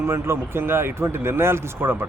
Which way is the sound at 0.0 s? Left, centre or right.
Right.